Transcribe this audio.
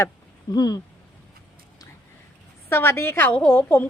สวัสดีค่ะ โอ้โห ผม